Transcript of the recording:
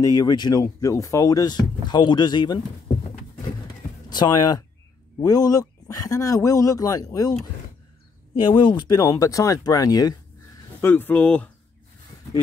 The original little folders, holders even. Tyre will look, I don't know, will look like, will, yeah, wheel's been on, but tyre's brand new. Boot floor.